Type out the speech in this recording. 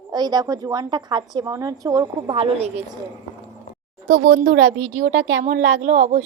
ওই দেখো জুয়ানটা খাচ্ছে, মনে হচ্ছে ওর খুব ভালো লেগেছে। তো বন্ধুরা, ভিডিওটা কেমন লাগলো অবশ্যই।